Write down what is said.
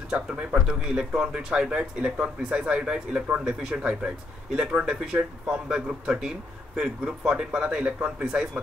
Chapter में पढ़ते हो कि electron rich hydrides, electron precise hydrides, electron deficient hydrides. Electron deficient form by group 13, फिर group 14 बना था इलेक्ट्रॉन प्रिसाइज।